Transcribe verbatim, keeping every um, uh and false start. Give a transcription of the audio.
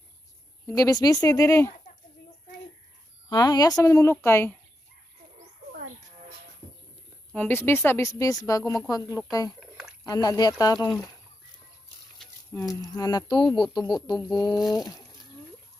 Sige, bisbisi dire. Ha? Yasa man mo lukay. Mo bisbis sa bisbis bago maghuwag lukay. Ana diha tarong. Hmm, ana tubo tubo tubo.